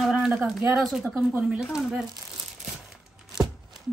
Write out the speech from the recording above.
Brand का 1100 तक कम कोनी मिले था उन।